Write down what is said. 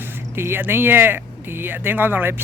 ဒီအသင်းရဲ့ဒီအသင်းခေါင်းဆောင်လည်း။